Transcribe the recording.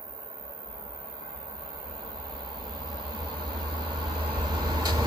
(no speech)